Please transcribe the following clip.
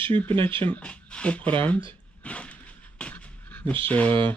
Super netjes en opgeruimd. Dus.